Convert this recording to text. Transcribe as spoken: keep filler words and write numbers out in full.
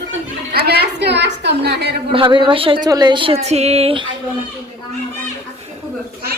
আমি আজকে আসতাম না। ভাবির বাসায় চলে এসেছি।